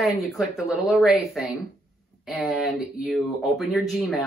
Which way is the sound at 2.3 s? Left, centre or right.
Centre.